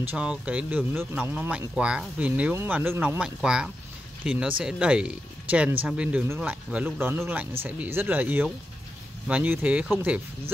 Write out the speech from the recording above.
Cho cái đường nước nóng nó mạnh quá, vì nếu mà nước nóng mạnh quá thì nó sẽ đẩy chèn sang bên đường nước lạnh và lúc đó nước lạnh sẽ bị rất là yếu, và như thế không thể.